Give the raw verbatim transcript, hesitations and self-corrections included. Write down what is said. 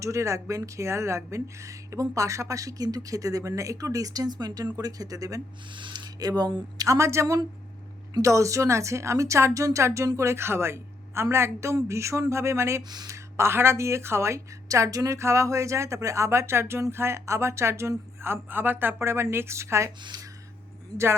নজরে রাখবেন, খেয়াল রাখবেন এবং পাশাপাশি কিন্তু খেতে দেবেন না, একটু ডিস্টেন্স মেনটেন করে খেতে দেবেন। এবং আমার যেমন দশজন আছে, আমি চারজন চারজন করে খাওয়াই। আমরা একদম ভীষণভাবে মানে পাহারা দিয়ে খাওয়াই। চারজনের খাওয়া হয়ে যায়, তারপরে আবার চারজন খায়, আবার চারজন, আবার তারপরে আবার নেক্সট খায় যারা।